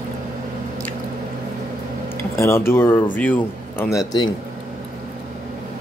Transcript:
And I'll do a review on that thing.